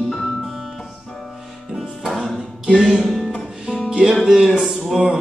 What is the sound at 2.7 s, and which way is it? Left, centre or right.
Music, centre.